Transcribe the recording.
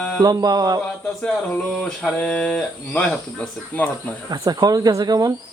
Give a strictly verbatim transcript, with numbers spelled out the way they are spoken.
লম্বা? বারো হাত আছে আর হলো সাড়ে নয় হাত আছে, পনেরো হাত নয় হাত। আচ্ছা, খরচ গেছে কেমন?